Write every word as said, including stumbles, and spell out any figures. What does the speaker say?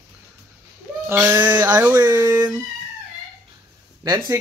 Hey, I win. Dancing.